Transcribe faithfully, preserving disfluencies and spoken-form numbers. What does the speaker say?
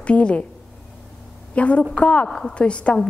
Пили. Я говорю: как? То есть там.